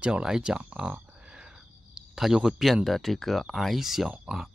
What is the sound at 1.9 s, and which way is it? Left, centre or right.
Speech, centre.